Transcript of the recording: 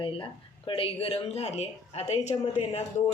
कढई गरम झाली. आता याच्यामध्ये ना दोन.